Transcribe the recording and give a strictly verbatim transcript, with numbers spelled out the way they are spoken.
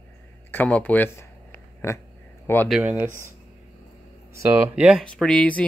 come up with while doing this. So yeah, it's pretty easy.